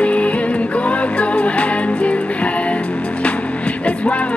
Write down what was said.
And Gore go hand in hand. That's why.